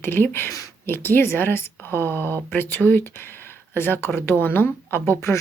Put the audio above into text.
Які зараз працюють за кордоном або проживають.